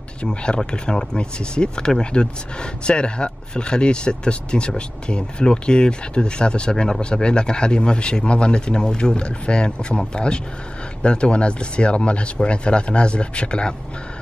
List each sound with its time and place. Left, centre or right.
0.2 s speech: left
6.7 s speech: left
7.0 s speech: left